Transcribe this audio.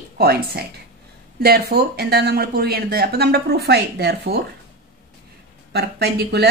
Coincide. Therefore എന്താ നമ്മൾ prove ചെയ്യണത്? അപ്പൊ നമ്മുടെ പ്രൂഫായി. Therefore perpendicular.